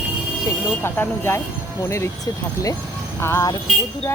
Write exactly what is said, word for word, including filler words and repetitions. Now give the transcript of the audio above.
সেগুলোও কাটানো যায় মনের ইচ্ছে থাকলে। আর বন্ধুরা।